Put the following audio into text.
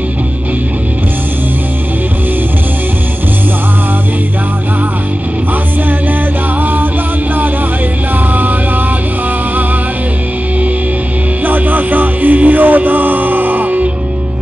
La mirada acelerada, la, la, la, la, la. La caja idiota.